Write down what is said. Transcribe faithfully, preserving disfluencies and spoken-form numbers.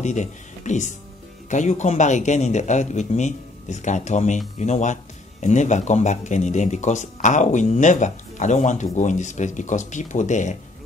There. Please, can you come back again in the earth with me? This guy told me, you know what? I never come back again in there because I will never, I don't want to go in this place because people there.